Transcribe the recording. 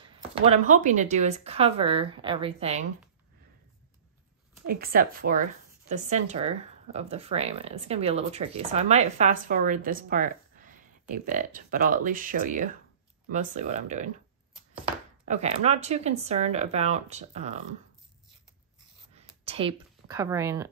What I'm hoping to do is cover everything except for the center of the frame. It's gonna be a little tricky, so I might fast forward this part a bit, but I'll at least show you mostly what I'm doing. Okay, I'm not too concerned about tape covering